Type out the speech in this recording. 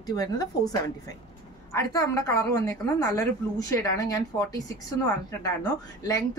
വരുന്നത് 475. അടുത്ത നമ്മുടെ കളർ വന്നേക്കുന്നത് നല്ലൊരു ബ്ലൂ ഷെയ്ഡാണ്. ഞാൻ 46 എന്ന് പറഞ്ഞിട്ടുണ്ടായിരുന്നു. ലെങ്ത്.